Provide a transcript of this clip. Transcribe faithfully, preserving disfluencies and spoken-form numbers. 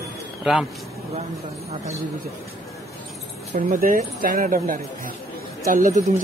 राम. राम राम आठ जीबीचे, पण मग ते China term direct चाललं तर तुमचं.